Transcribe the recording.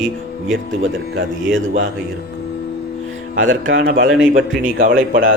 உயர்த்துவதற்கு அது ஏதுவாக இருக்கும். அதற்கான பலனை பற்றி நீ கவலைப்படாத.